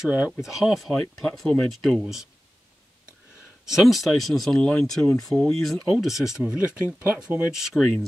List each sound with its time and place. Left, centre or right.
0.0 s speech: centre
3.6 s speech: centre
7.5 s speech: centre